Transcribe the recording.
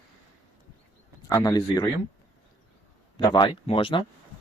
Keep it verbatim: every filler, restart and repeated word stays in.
Анализируем. Давай, можна.